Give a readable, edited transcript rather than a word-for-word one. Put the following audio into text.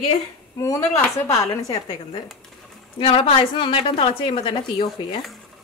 3 glass പാലാണ് ചേർത്തേക്കുന്നത്. ഇനി നമ്മുടെ പായസം നന്നായിട്ടൊന്ന് തിളച്ച് കഴിയുമ്പോൾ തന്നെ തീ ഓഫ് ചെയ്യുക.